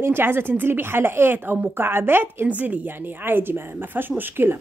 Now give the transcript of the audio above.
انت عايزه تنزلي بيه حلقات أو مكعبات انزلي، يعني عادي ما فيهاش مشكلة.